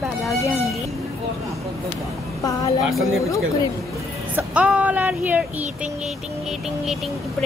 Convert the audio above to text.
అలాగే ఉంది. Palamuru grill. So all are here eating, eating, eating, eating. ఇప్పుడు.